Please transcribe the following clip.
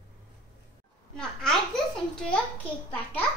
Now add this into your cake batter.